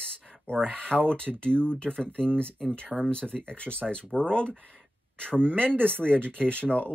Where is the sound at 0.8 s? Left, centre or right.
Left.